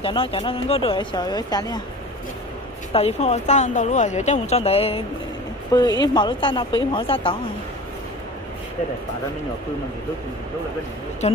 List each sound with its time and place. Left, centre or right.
0.0 s speech: left
2.9 s speech: left
11.2 s speech: left